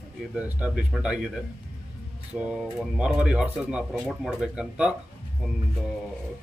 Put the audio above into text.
ಇದು ಎಸ್ಟಾಬ್ಲಿಷ್ಮೆಂಟ್ ಆಗಿದೆ. ಸೊ ಒಂದು ಮಾರ್ವಾರಿ ಹಾರ್ಸಸ್ನ ಪ್ರಮೋಟ್ ಮಾಡಬೇಕಂತ ಒಂದು.